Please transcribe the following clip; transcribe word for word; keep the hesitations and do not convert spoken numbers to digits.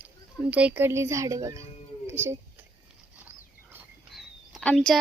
आमच्या इकडली झाडे बघा कसे. आमच्या.